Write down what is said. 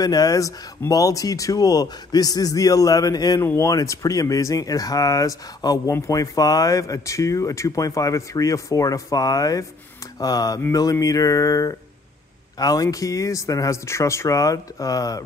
Ibanez multi-tool. This is the 11-in-1. It's pretty amazing. It has a 1.5, a 2, a 2.5, a 3, a 4, and a 5 millimeter Allen keys. Then it has the truss rod.